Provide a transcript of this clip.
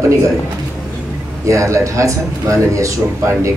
पनि गरे। यहाँहरूलाई थाहा छ, माननीय सोम पाण्डे।